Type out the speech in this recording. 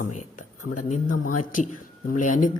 സമയത്ത് നമ്മുടെ നിന്ദ മാറ്റി നമ്മളെ.